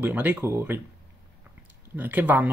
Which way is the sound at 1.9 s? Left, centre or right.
Right.